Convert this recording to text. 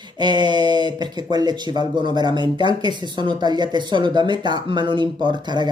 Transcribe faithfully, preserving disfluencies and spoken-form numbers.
eh, perché quelle ci valgono veramente, anche se sono tagliate solo da metà, ma non importa, ragazzi.